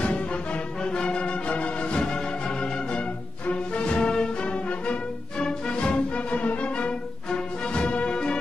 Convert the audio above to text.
(no speech)